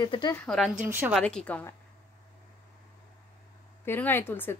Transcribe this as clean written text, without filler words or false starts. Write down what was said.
சேர்த்துட்டு ஒரு 5 நிமிஷம் வதக்கிக்கோங்க. பெருங்காயத்தூள் சேர்த்து.